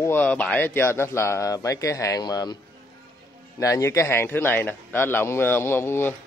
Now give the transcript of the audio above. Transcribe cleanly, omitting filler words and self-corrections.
Bãi ở trên đó là mấy cái hàng mà nè, như cái hàng thứ này nè, đó là ông.